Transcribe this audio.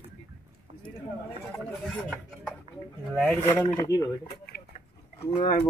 Light জ্বালানো এটা কি হবে?